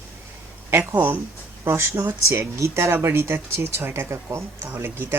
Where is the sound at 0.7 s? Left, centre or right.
Right.